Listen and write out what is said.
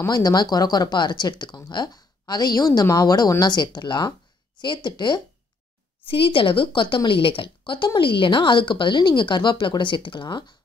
இந்த மாதிரி கொர கொரப்பாக அரைச்சி எடுத்துக்கோங்க. அதையும் இந்த மாவோட ஒன்றா சேர்த்துடலாம். சேர்த்துட்டு சிறிதளவு கொத்தமல்லி இலைகள், கொத்தமல்லி இல்லைன்னா அதுக்கு பதில் நீங்கள் கருவேப்பிலை கூட சேர்த்துக்கலாம்.